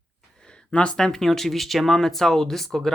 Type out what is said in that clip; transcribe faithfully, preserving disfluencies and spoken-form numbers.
Następnie oczywiście mamy całą dyskografię.